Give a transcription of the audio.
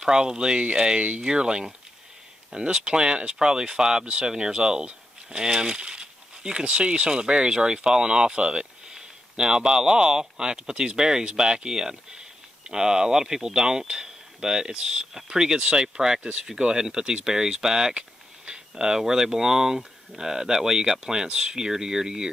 Probably a yearling, and this plant is probably 5 to 7 years old, and you can see some of the berries already falling off of it. Now, by law, I have to put these berries back in. A lot of people don't, but it's a pretty good safe practice if you go ahead and put these berries back where they belong. That way you got plants year to year to year.